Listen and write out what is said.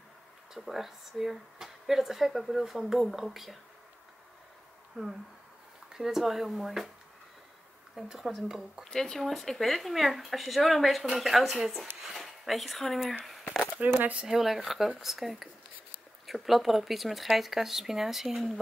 Het is ook wel echt weer dat effect wat ik bedoel van boom, rokje. Ik vind dit wel heel mooi. Ik denk toch met een broek. Dit jongens, ik weet het niet meer. Als je zo lang bezig bent met je outfit, weet je het gewoon niet meer. Ruben heeft heel lekker gekookt. Kijk. Een soort platbroodpizza met geitenkaas en spinazie en